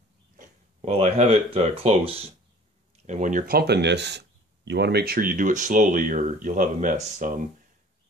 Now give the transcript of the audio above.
Well, I have it close, and when you're pumping this, you want to make sure you do it slowly or you'll have a mess.